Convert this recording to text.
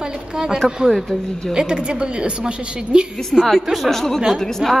В кадр. А какое это видео? Это где были сумасшедшие дни. Весна. А, тоже прошлого года. Весна.